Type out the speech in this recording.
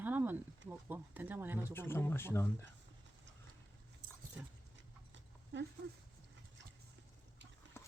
하나만 먹고 된장만 해가지고 초장 맛이 나는데. 자.